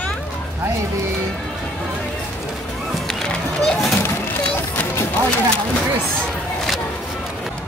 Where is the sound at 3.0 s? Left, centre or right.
Centre.